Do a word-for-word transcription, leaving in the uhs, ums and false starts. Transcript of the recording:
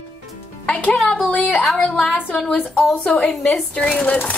I cannot believe our last one was also a mystery. Let's